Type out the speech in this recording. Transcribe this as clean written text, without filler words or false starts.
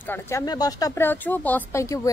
କ'ଣ ଅଛି, ଆମେ ବସ୍ ଷ୍ଟପ୍ରେ ଅଛୁ, ବସ୍ ପାଇଁକି।